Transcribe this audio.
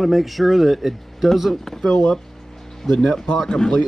To make sure that it doesn't fill up the Netpot completely.